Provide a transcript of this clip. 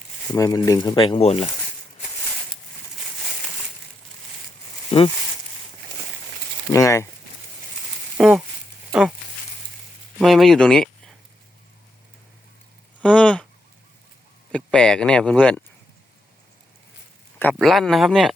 ทำไมมันดึงขึ้นไปข้างบนล่ะ ยังไง โอ้เอ้า ทำไมมาอยู่ตรงนี้ แปลกๆเนี่ยเพื่อนๆ กลับลั่นนะครับเนี่ย